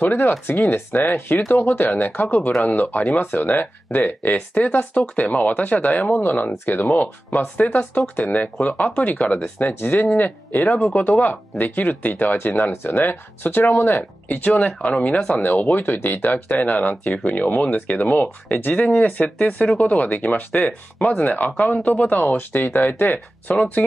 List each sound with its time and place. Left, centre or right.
0.0 s speech: left
1.6 s speech: left
4.6 s speech: centre; by 14.0 s left
14.3 s speech: left
15.0 s speech: centre
15.7 s speech: left